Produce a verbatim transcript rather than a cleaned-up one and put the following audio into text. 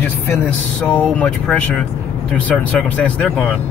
Just feeling so much pressure through certain circumstances they're going.